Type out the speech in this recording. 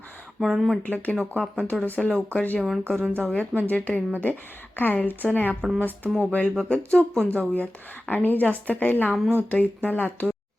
म्हणून म्हटलं की नको, आपण थोडंसं लवकर जेवण करून जाऊयात, म्हणजे ट्रेनमध्ये खायचं नाही, आपण मस्त मोबाईल बघत झोपून जाऊयात. आणि जास्त काही लांब नव्हतं इथनं लातूर.